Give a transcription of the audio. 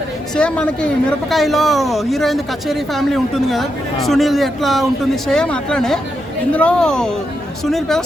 Same మనకి మిరపకాయలో heroine కచేరీ family ఉంటుంది కదా, సునీల్ ఎట్లా ఉంటుంది సేమ్ అట్లానే ఇందులో సునీల్ పేరు.